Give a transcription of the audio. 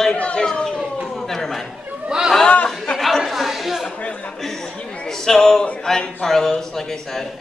Like, there's people, never mind. So, I'm Carlos, like I said,